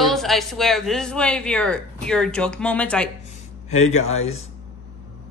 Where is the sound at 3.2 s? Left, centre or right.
Centre.